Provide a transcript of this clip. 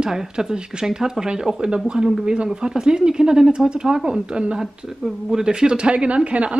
Teil tatsächlich geschenkt hat, wahrscheinlich auch in der Buchhandlung gewesen und gefragt, was lesen die Kinder denn jetzt heutzutage? Und dann wurde der vierte Teil genannt, keine Ahnung.